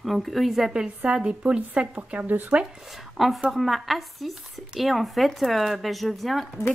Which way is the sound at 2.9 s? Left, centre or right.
Centre.